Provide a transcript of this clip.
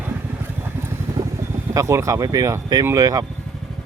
ถ้าคนขับไม่เป็นอ่ะเต็มเลยครับ